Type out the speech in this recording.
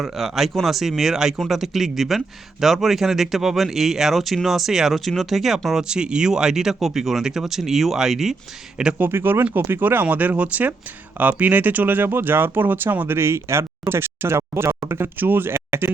Icon আছে, মেয়ের আইকনটাতে click দিবেন। দেওয়ার পর এখানে দেখতে পাবেন এই অ্যারো চিহ্ন আছে, এই অ্যারো চিহ্ন থেকে আপনার হচ্ছে ইউআইডিটা কপি করবেন। দেখতে পাচ্ছেন ইউআইডি, এটা কপি করবেন। কপি করে আমাদের হচ্ছে পিনাইতে চলে যাব। যাওয়ার পর হচ্ছে আমাদের এই অ্যাড সেকশনে যাবো। যাওয়ার পর এখানে চুজ।